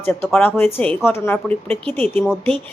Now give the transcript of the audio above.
বাজেয়াপ্ত করা হয়েছে। এই ঘটনার পরিপ্রেক্ষিতে ইতিমধ্যেই।